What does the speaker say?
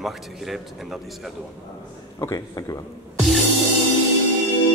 Macht grijpt en dat is Erdogan. Oké, dank u wel.